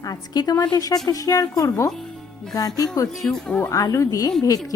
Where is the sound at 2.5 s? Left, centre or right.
Left.